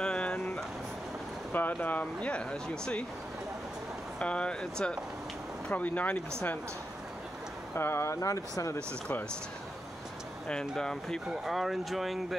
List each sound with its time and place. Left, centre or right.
0.0 s vehicle: centre
1.5 s speech: left; by 3.1 s centre
4.2 s speech: centre
5.7 s speech: left
7.7 s speech: left
8.2 s speech: left
10.8 s speech: centre
11.4 s speech: centre